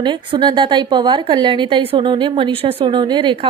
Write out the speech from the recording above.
सुनंदाताई Pawar, कल्याणीताई Sonawane, Manisha Sonawane, Rekha.